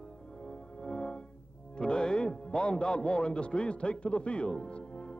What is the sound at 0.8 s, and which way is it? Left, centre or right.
Organ, left.